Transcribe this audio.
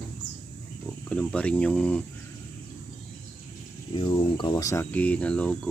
Ganun pa rin yung Kawasaki na logo.